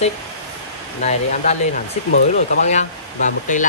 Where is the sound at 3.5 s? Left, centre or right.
Left.